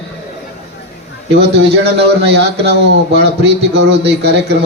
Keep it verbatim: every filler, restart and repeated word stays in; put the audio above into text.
ಇವತ್ತು ವಿಜಯಣ್ಣನವರನ್ನ ಯಾಕೆ ನಾವು ಬಹಳ ಪ್ರೀತಿ ಗೌರವದಿಂದ ಈ ಕಾರ್ಯಕ್ರಮ.